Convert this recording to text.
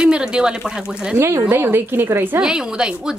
मेरो देवारले पठाएको पैसाले। यहीँ हुँदै हुँदै किनेको रहेछ। यहीँ हुँदै ऊ।